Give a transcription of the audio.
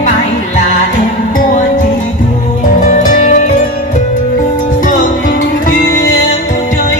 Mãi là em của chị thôi. Phần duyên trời.